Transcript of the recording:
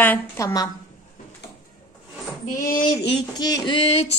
Tamam. 1, 2, 3.